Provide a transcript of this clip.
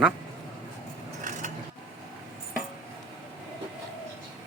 နော်။